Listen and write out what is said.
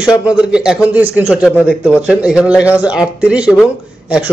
আপনাদেরকে এখন যে স্ক্রিনশটটি আপনারা দেখতে পাচ্ছেন, এখানে লেখা আছে 38 এবং 100।